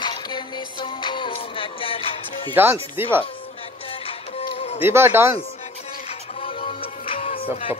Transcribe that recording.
Dance Diva, Diva dance. सब।